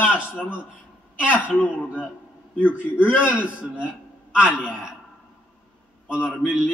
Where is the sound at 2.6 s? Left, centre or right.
Right.